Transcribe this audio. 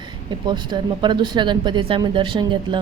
हे पोस्टर. मग परत दुसऱ्या गणपतीचं आम्ही दर्शन घेतलं.